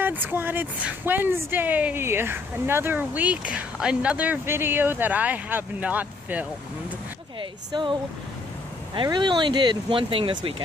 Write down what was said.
Squad, it's Wednesday! Another week, another video that I have not filmed. Okay, so I really only did one thing this weekend.